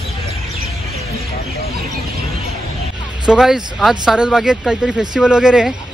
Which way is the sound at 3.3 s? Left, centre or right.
Centre.